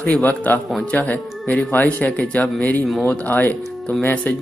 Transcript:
वक्त आ पहुंचा है। मेरी ख्वाहिश है कि जब मेरी मौत आए तो मैं।